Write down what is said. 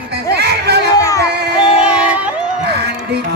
Dan di.